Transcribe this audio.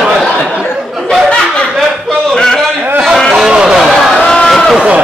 You might be the best fellow Scotty.